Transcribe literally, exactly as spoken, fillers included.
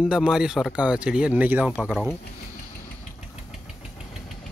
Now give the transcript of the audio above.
இந்த மாதிரி சொரக்காய் செடியை இன்றைக்கி தான் பார்க்குறோம்.